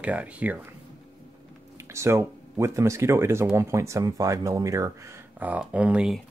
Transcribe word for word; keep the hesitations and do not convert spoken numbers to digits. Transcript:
At here. So with the Mosquito, it is a one point seven five millimeter uh, only.